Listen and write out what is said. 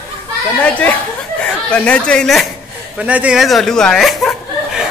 ဘယ်နဲ့ချိန်လဲဘယ်နဲ့ချိန်လဲဆိုတော့လူရတယ်။